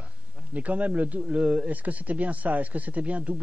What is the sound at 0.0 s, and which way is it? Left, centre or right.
A man's voice, right.